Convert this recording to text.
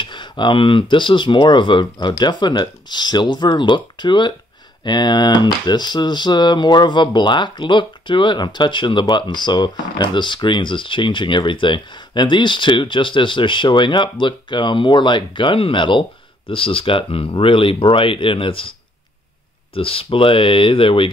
This is more of a definite silver look to it. And this is more of a black look to it. I'm touching the button, so, and the screens is changing everything. And these two, just as they're showing up, look more like gunmetal. This has gotten really bright in its display. There we